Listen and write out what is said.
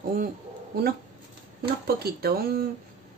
Unos poquitos, un